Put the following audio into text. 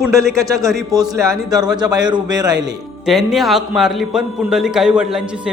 पुंडलिकाच्या घरी पोहोचले आणि दरवाजाबाहेर उभे राहिले. त्यांनी हाक मारली, पण पुंडलिक आई वडिलांची.